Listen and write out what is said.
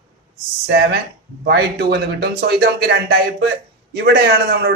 7/2 എന്ന് കിട്ടും. സോ ഇത് നമുക്ക് രണ്ടായി. ഇവിടെയാണ് നമ്മൾ.